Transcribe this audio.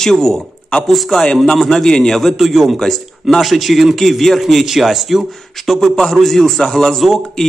Чего? Опускаем на мгновение в эту емкость наши черенки верхней частью, чтобы погрузился глазок и